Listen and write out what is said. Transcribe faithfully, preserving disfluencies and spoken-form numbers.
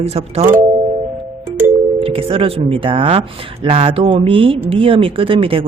여기서부터 이렇게 썰어줍니다. 라도미, 미음이 끄듬이 되고.